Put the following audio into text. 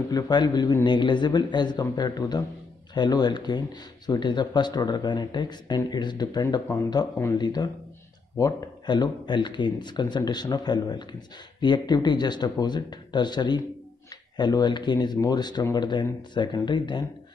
Nucleophile will be negligible as compared to the haloalkane. So it is the first order kinetics and it is depend upon the only the what haloalkanes, concentration of haloalkanes. Reactivity just opposite, tertiary haloalkane is more stronger than secondary, than